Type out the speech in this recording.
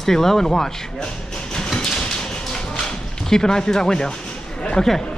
Stay low and watch. Yep. Keep an eye through that window. Yep. Okay.